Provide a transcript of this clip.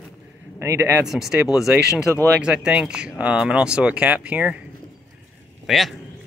I need to add some stabilization to the legs, I think, and also a cap here. But yeah.